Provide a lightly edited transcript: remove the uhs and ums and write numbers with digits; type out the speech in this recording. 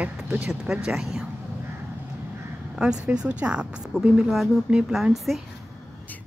तो छत पर जा ही आऊँ। और फिर सोचा आपको भी मिलवा दूँ अपने प्लांट से।